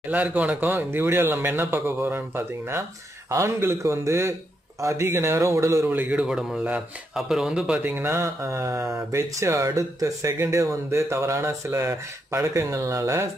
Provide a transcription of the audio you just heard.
எல்லாருக்கும் வணக்கம். இந்த வீடியோவில் நம்ம என்ன பார்க்க போறோம்னு பார்த்தீங்கன்னா, ஆண்களுக்கு வந்து அதிக நேரம் உடல் உறவுல ஈடுபட முடியல, அப்புறம் வந்து பார்த்தீங்கன்னா வச்ச அடுத்த செகண்டே வந்து தவறான சில பழக்கங்கள்னால.